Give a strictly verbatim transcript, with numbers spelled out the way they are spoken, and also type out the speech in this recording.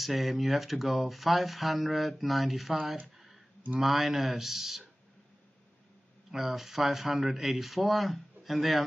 Same, you have to go five hundred ninety-five minus, uh, five hundred eighty-four, and they are